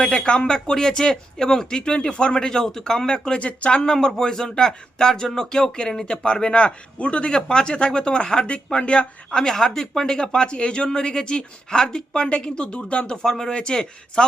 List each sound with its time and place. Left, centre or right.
0.0 s speech: left
2.5 s speech: centre
3.4 s speech: left
3.9 s speech: centre
9.3 s speech: centre
13.2 s speech: centre